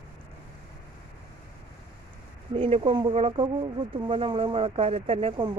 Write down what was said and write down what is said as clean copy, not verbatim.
ഇതിന്റെ കൊമ്പുകളൊക്കെ കുത്തുമ്പോൾ നമ്മൾ മഴക്കാലത്ത് തന്നെ കൊമ്പ്.